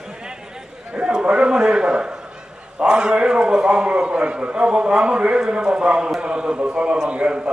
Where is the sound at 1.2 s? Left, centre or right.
Right.